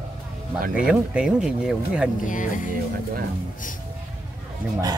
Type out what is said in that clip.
Mà kiển thì nhiều chứ hình thì nhiều. Nhiều hả chú ha? Nhưng mà.